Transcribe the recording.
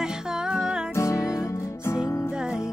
Heart to sing thy.